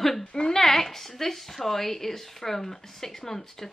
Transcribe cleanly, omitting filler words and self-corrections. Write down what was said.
Next, this toy is from 6 months to